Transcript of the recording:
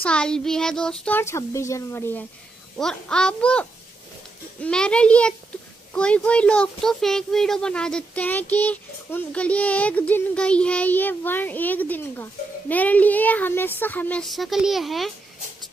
साल भी है दोस्तों और 26 जनवरी है। और अब मेरे लिए कोई कोई लोग तो फेक वीडियो बना देते हैं कि उनके लिए एक दिन गई है ये वन एक दिन का, मेरे लिए ये हमेशा हमेशा के लिए है।